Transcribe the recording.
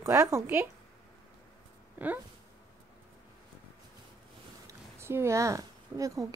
거야, 거기? 응? 지우야, 왜 거기?